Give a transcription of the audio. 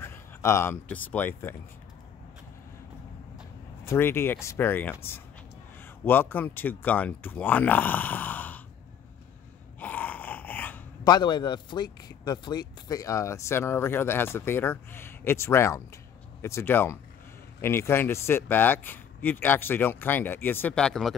Display thing. 3D experience. Welcome to Gondwana. By the way, the Fleet Center over here that has the theater, it's round. It's a dome. And you kind of sit back. You actually don't kind of. You sit back and look at